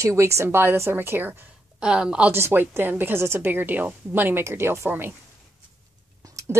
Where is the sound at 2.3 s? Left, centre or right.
Right.